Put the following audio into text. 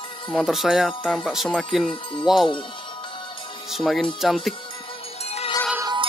Motor saya tampak semakin wow, semakin cantik.